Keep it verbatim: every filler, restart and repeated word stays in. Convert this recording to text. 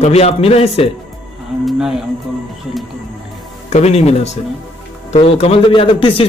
कभी आप मिले हैं इससे? नहीं, हमको उससे नहीं मिले। कभी नहीं मिले उससे। तो कमलदेव यादव किस चीज?